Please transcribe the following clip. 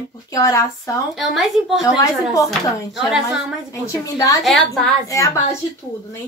Porque a oração é o mais importante. É o mais importante. A oração é o mais importante. A intimidade é a base. É a base de tudo, né?